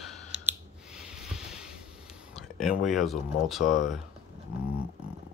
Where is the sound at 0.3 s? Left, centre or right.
Centre.